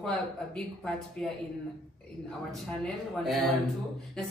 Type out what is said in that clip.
A big part pia in our channel 1212 na.